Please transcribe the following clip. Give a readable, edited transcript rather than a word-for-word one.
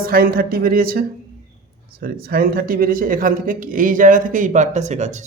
Sign 30 বেরিয়েছে, sorry, sign 30 বেরিয়েছে এখান থেকে, এই জায়গা থেকে এই পার্টটা শেখাচ্ছি।